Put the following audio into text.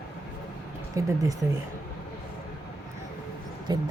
పెద్దది తెస్తుంది. పెద్ద.